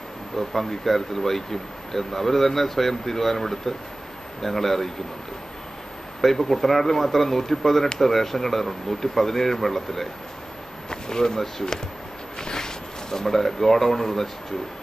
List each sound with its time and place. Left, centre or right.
0.4 s speech: centre
6.2 s speech: centre